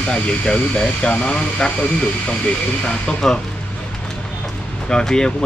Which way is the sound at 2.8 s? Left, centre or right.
Left.